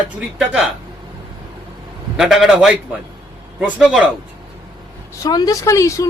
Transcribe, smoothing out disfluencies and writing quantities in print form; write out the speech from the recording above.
চুরির টাকা না টাকাটা হোয়াইট মানি, প্রশ্ন করা উচিত। সন্দেশখালী ইস্যু।